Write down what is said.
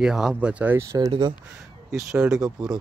ये हाफ बचा है इस साइड का, इस साइड का पूरा।